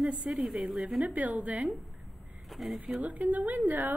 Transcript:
The city, they live in a building, and if you look in the window,